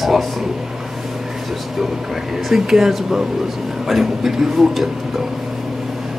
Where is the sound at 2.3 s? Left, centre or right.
Centre.